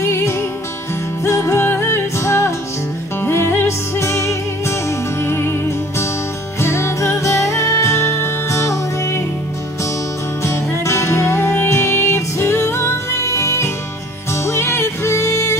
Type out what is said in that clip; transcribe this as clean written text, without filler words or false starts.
The birds hush their singing, and the melody that he gave to me within.